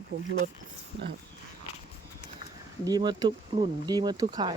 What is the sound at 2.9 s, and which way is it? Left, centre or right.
Speech, centre.